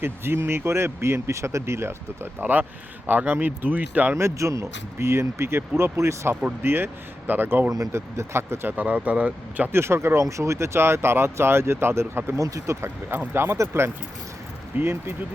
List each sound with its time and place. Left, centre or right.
0.0 s speech: right
1.0 s speech: right
2.4 s speech: right
4.1 s speech: right
6.6 s speech: right
7.9 s speech: right
8.6 s speech: right
9.7 s speech: right
12.4 s speech: right
13.3 s speech: right
14.7 s speech: right